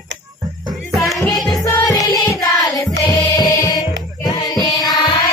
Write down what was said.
संगीत सुरीली ताल से कहने।